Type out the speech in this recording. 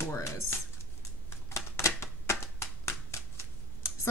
Taurus.